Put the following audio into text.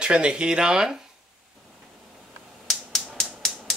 Turn the heat on.